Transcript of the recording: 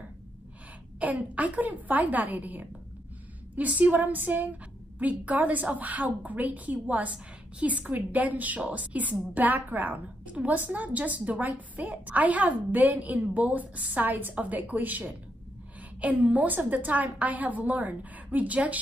And I couldn't find that in him. You see what I'm saying? Regardless of how great he was, his credentials, his background, it was not just the right fit. I have been in both sides of the equation. And most of the time I have learned rejection